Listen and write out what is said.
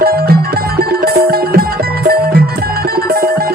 (no speech)